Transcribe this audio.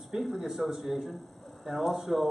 Speak for the association and also